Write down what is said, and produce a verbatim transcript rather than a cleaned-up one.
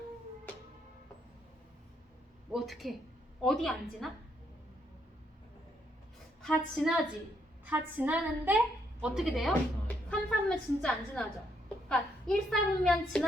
어떻게? 어디 안 지나? 다 지나지. 다 지나는데 어떻게 돼요? 삼, 사분면 진짜 안 지나죠. 그러니까 일, 사분면 지나.